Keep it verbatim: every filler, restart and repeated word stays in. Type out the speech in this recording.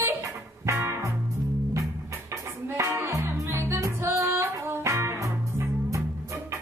'Cause man made them toys.